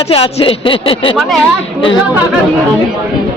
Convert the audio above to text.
আছে আছে। মানে এক গোটা টাকা দিয়েছে।